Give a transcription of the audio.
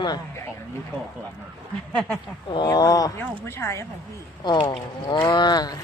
ของยูโกะสวน อ๋อ นี่ของผู้ชายนี่ของผู้หญิง อ๋อ